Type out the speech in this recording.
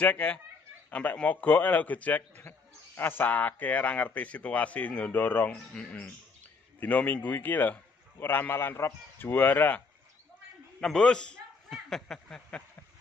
Ya. Sampai mogok lho Gojek. Ah, sake ora ngerti situasi ndorong. Dino Minggu iki lho, ramalan rob juara. Nembus.